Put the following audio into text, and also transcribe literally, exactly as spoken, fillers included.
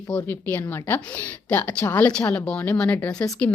Four fifty అనమాట. చాలా చాలా బాగున్నాయి మన డ్రెస్సెస్కి.